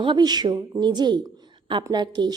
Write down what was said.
মহাবিশ্ব নিজেই আপনাকে।